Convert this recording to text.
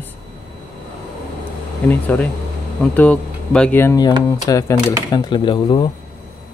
Ini sorry, untuk bagian yang saya akan jelaskan terlebih dahulu.